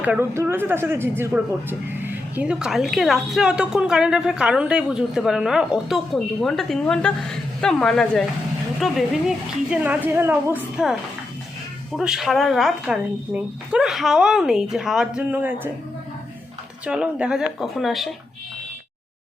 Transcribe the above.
রোদ্দুর রয়েছে, তার সাথে ঝিরঝির করে পড়ছে। কিন্তু কালকে রাত্রে অতক্ষণ কারেন্ট অফের কারণটাই বুঝে উঠতে পারলাম না। আর অতক্ষণ 2 ঘন্টা 3 ঘন্টা তা মানা যায়, দুটো বেবি নিয়ে কী যে নাজেহাল অবস্থা। পুরো সারা রাত কারেন্ট নেই, কোনো হাওয়াও নেই যে হাওয়ার জন্য গেছে। তো চলো দেখা যাক কখন আসে।